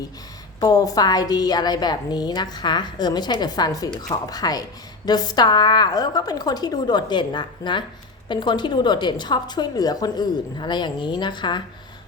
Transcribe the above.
โปรไฟล์ดีอะไรแบบนี้นะคะ เออไม่ใช่ The Sun สิขออภัย The Star เออก็เป็นคนที่ดูโดดเด่นนะ เป็นคนที่ดูโดดเด่นชอบช่วยเหลือคนอื่นอะไรอย่างนี้นะคะ